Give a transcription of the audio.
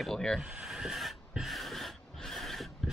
Here.